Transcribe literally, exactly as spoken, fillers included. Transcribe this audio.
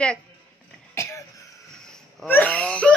Oh.